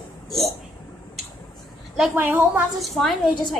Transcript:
Like my whole mouth is fine, but just my